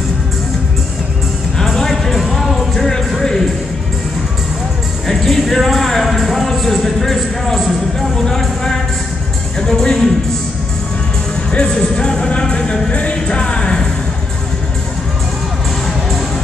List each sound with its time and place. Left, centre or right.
1.6 s music: centre
5.0 s a sound: centre
8.2 s music: centre
11.8 s music: centre